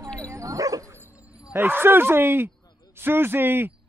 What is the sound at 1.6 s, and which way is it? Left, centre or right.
Speech, right.